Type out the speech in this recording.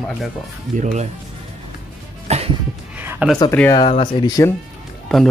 Ada kok b-rollnya. Ada Satria Last Edition tahun.